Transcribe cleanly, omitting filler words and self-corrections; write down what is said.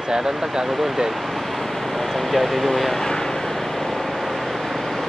Sẻ đến tất cả cô chú anh chị sân chơi cho vui nha.